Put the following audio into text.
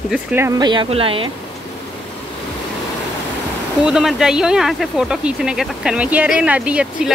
जिसके लिए हम भैया को लाए हैं। कूद मत जाइयो यहाँ से फोटो खींचने के चक्कर में कि अरे नदी अच्छी लग।